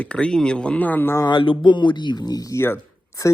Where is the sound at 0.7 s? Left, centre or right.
Left.